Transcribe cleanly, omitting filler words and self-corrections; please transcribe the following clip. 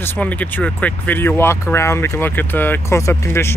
Just wanted to get you a quick video walk around. We can look at the close-up condition.